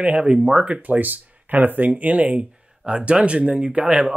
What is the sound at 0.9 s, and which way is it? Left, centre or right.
Speech, right.